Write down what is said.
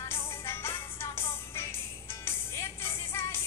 I know that bottle's not for me. If this is how you.